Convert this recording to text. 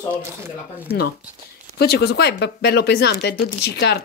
Sono della Panini. No. Poi c'è questo qua, è bello pesante, è 12 carte.